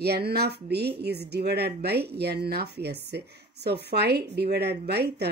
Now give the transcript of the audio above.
N of B is divided by N of S. So 5 divided by